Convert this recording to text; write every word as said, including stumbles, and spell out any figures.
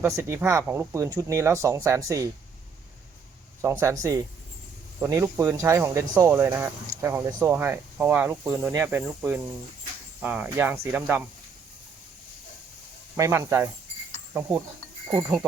ประสิทธิภาพของลูกปืนชุดนี้แล้วสองแสนสี่ สองแสนสี่ ตัวนี้ลูกปืนใช้ของเดนโซ่เลยนะฮะใช้ของเดนโซ่ให้ เพราะว่าลูกปืนตัวนี้เป็นลูกปืน ยางสีดำๆไม่มั่นใจ ต้องพูดพูดต